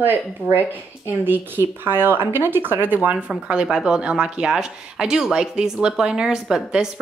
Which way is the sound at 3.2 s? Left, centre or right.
Centre.